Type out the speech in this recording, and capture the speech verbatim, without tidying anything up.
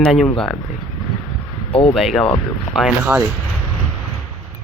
Na nyum ga be. Oh bai ga ba be. Ai na kha de.